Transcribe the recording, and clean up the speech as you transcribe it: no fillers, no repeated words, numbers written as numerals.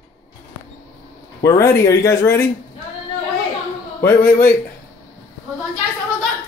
We're ready. Are you guys ready? No, no, no, wait. Hold on, hold on. Wait, wait, wait. Hold on, Joshua, hold on.